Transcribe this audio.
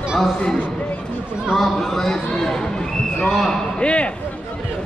Stop, please. Stop.